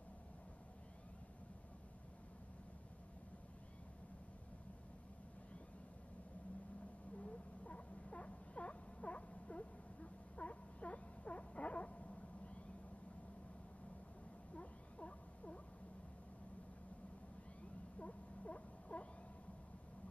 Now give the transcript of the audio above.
(no speech)